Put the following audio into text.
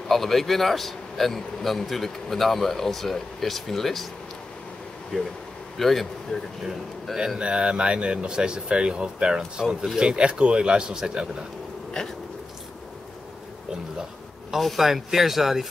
Alle weekwinnaars. En dan natuurlijk met name onze eerste finalist. Jurgen. Jurgen. En mijn nog steeds de Very Hot Parents. Want dat Oh, die klinkt echt cool, ik luister nog steeds elke dag. Echt? Om de dag. All-time Terza die.